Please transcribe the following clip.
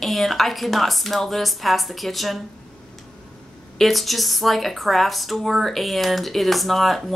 And I could not smell this past the kitchen. It's just like a craft store, and it is not